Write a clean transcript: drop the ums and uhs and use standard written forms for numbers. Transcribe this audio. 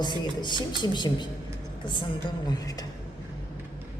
ചെയ്ത് ഷിം ഷിം ഷിം ഷിം. ഒക്കെ സ്വന്തങ്ങളാണ് കേട്ടോ.